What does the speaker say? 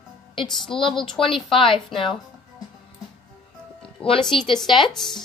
It's level 25 now. Want to see the stats?